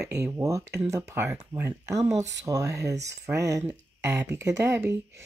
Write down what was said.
A walk in the park when Elmo saw his friend Abby Cadabby.